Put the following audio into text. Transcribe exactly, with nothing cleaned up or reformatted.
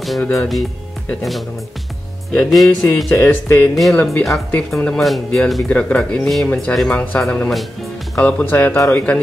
Saya udah di lihatnya teman-teman. Jadi si C S T ini lebih aktif teman-teman, dia lebih gerak-gerak ini mencari mangsa teman-teman. Kalaupun saya taruh ikan